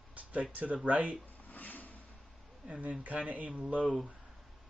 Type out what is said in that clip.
like to the right, and then kind of aim low.